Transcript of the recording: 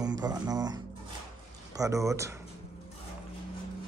Part now, pad out.